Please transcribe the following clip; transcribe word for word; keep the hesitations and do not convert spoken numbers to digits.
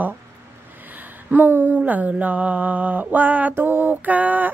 Mu lờ lò qua tu ca.